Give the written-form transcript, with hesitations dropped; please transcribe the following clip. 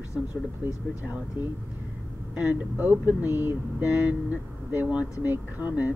Some sort of police brutality, and openly then they want to make comments.